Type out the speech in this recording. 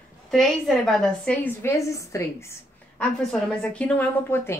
3 elevado a 6 vezes 3. Ah, professora, mas aqui não é uma potência.